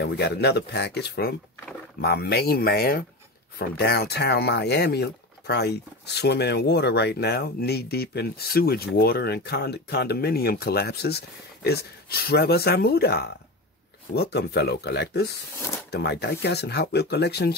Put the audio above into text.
And we got another package from my main man from downtown Miami, probably swimming in water right now, knee deep in sewage water and condominium collapses, is Trevor Samuda. Welcome, fellow collectors, to my diecast and Hot Wheel collection.